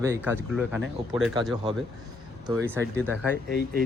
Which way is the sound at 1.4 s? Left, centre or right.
Centre.